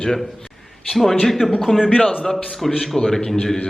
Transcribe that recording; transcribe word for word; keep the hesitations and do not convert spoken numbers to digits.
Şimdi öncelikle bu konuyu biraz daha psikolojik olarak inceleyeceğiz.